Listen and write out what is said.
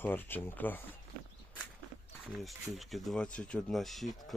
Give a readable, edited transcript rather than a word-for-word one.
Харченка. Є скільки? 21 сітка.